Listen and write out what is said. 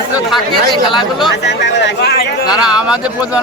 থাকে যে খেলাগুলো তারা আমাদের প্রজন্ম।